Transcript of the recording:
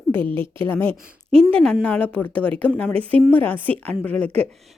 வெள்ளிக்கிழமை. இந்த நன்னாளை பொறுத்த வரைக்கும் நம்முடைய சிம்ம ராசி அன்பர்களுக்கு.